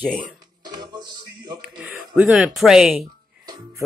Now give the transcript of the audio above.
Jail. We're going to pray.